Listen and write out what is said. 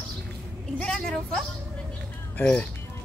أقدر أنا أروح فوق؟ إيه.